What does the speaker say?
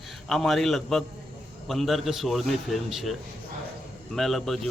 આ મારી લગભગ 15 કે 16મી ફિલ્મ છે. મેં લગભગ.